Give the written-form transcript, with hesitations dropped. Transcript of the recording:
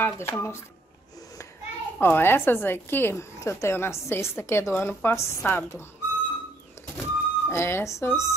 Deixa eu mostrar. Ó, essas aqui que eu tenho na cesta, que é do ano passado. Essas.